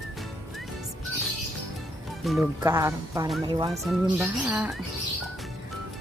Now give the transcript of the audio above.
Lugar para maiwasan yung baha.